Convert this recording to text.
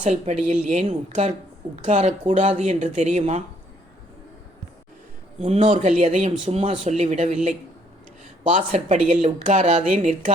வாசல்படியில் ஏன் உட்காரக்கூடாது என்று தெரியுமா? முன்னோர்கள் எதையும் சும்மா சொல்லிவிடவில்லை. வாசற்படியில் உட்காராதே, நிற்காதே.